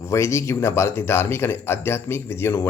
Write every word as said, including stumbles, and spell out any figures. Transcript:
વૈદિક યુગના ભારતની ધાર્મિક અને આધ્યાત્મિક વિધિઓનું.